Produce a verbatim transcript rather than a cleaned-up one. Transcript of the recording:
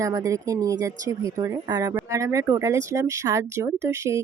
আমাদেরকে নিয়ে যাচ্ছে ভেতরে। আর আমরা আর আমরা টোটালে ছিলাম সাতজন, তো সেই।